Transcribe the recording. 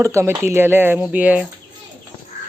കൊടുക്കാൻ പറ്റിയില്ല അല്ലേ മുബിയെ?